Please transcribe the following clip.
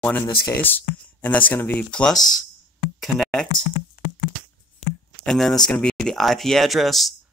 in this case, and that's going to be plus connect, and then it's going to be the IP address.